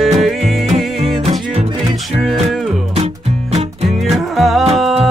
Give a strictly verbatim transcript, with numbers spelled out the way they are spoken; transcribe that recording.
That you'd be true in your heart.